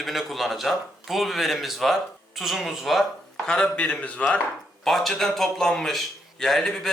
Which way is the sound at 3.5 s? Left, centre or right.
Centre.